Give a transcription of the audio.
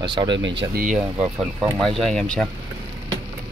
Và sau đây mình sẽ đi vào phần khoang máy cho anh em xem.